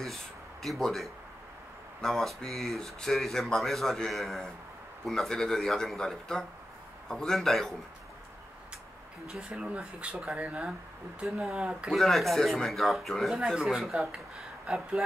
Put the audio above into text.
Τίποτε. Να μας πεις, ξέρεις, έμπα μέσα και που να θέλετε διάτε μου τα λεπτά, αφού δεν τα έχουμε. Δεν θέλω να θίξω κανέναν, ούτε να κρίνω Ούτε να εκθέσουμε κάποιον, ούτε να εκθέσω κάποιον. Απλά.